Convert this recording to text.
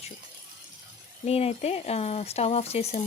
నేనైతే stove off చేసే.